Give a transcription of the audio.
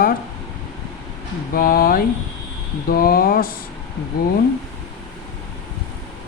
By 10 গুণ।